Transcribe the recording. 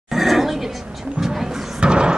Only gets two.